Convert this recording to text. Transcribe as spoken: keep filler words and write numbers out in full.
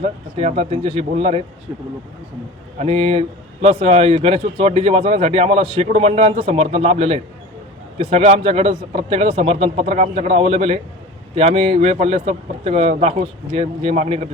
तर ते आता त्यांच्याशी बोलणार आहेत. आणि प्लस गणेशोत्सवात डी जे वाजवण्यासाठी आम्हाला शेकडो मंडळांचं समर्थन लाभलेलं आहे. ते सगळं आमच्याकडं, प्रत्येकाचं समर्थन पत्रक आमच्याकडं अवेलेबल आहे. ते आम्ही वेळ पडल्यास तर प्रत्येक दाखवू, जे जे मागणी करते.